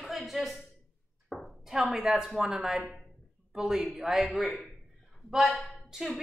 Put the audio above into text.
You could just tell me that's one and I'd believe you. I agree. But to